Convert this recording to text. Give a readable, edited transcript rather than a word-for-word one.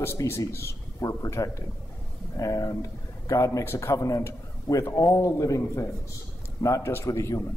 The species were protected. And God makes a covenant with all living things, not just with a human.